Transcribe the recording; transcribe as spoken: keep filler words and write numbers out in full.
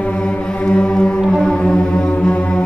(no speech)